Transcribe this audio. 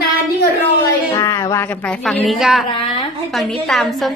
นานยิ่งอร่อย ว่ากันไปฝั่งนี้ก็ ฝั่งนี้ตามส้ม